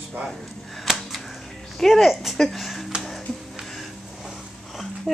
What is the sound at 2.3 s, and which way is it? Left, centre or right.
Speech, centre.